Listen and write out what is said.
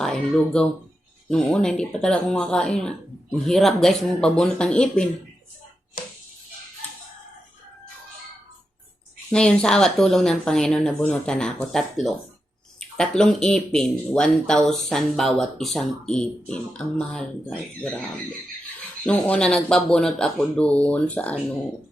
Kain lugaw. Nung una, hindi pa talaga ako kumakain. Ang hirap, guys, mong pabunot ng ipin. Ngayon, sa awa tulong ng Panginoon, nabunutan na ako tatlo. Tatlong ipin, 1,000 bawat isang ipin. Ang mahal, guys, grabe. Nung una, nagpabunot ako doon sa ano,